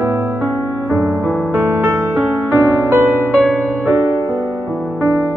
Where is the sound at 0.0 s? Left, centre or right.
Right.